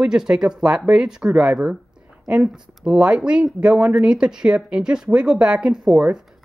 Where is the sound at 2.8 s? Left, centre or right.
Centre.